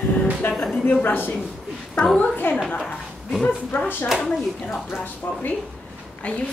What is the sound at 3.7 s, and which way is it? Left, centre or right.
Speech, left.